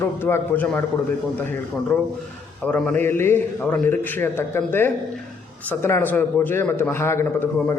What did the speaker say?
ಶಾಸ್ತ್ರೋಕ್ತವಾಗಿ ಪೂಜೆ ಮಾಡಿಕೊಡ್ಬೇಕು ಅಂತ ಹೇಳ್ಕೊಂಡ್ರು. ಅವರ ಮನೆಯಲ್ಲಿ ಅವರ ನಿರೀಕ್ಷೆಯ ತಕ್ಕಂತೆ ಸತ್ಯನಾರಾಯಣ ಸ್ವಾಮಿ ಪೂಜೆ ಮತ್ತು ಮಹಾಗಣಪತಿ ಹೋಮ.